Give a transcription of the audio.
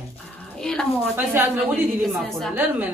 E la mɔgɔ. Parce que a tɛrɛ wuli dili ma fɔlɔ, l'heure mɛn.